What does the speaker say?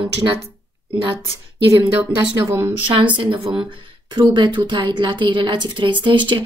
czy nad nie wiem, dać nową szansę, nową próbę tutaj dla tej relacji, w której jesteście.